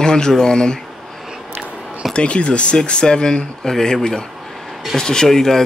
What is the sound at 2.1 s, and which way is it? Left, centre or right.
Speech, left.